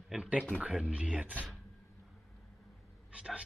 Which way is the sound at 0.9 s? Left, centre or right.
Right.